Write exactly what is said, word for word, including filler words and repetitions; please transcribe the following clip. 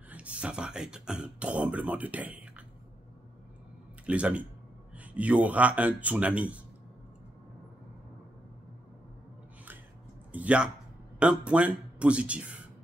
Ça va être un tremblement de terre. Les amis, il y aura un tsunami. Il y a un point positif.